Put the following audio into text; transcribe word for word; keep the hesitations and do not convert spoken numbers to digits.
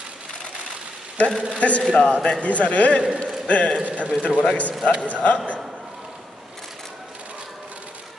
네, 됐습니다. 네, 인사를 네, 부탁을 드리도록 하겠습니다. 인사. 네.